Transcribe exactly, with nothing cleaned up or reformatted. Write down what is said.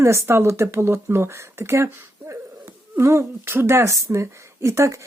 Стало те полотно, таке, ну, чудесне. І так.